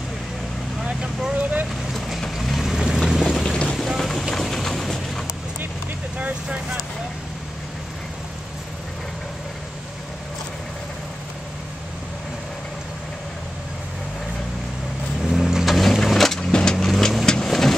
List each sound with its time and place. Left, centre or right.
0.8 s vehicle: centre
1.3 s vehicle: right
2.3 s vehicle: centre
3.1 s boat: centre
3.7 s a sound: centre
6.1 s vehicle: right
15.2 s vehicle: centre
15.7 s a sound: centre
16.3 s vehicle: centre
16.7 s vehicle: centre